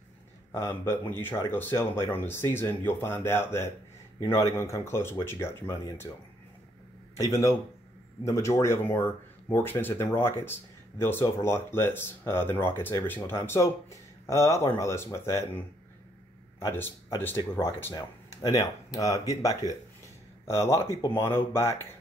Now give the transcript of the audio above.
But when you try to go sell them later on in the season, you'll find out that you're not even going to come close to what you got your money into them. Even though the majority of them are more expensive than rockets, they'll sell for a lot less than rockets every single time. So I learned my lesson with that, and I just stick with rockets now. And now, getting back to it. A lot of people mono back.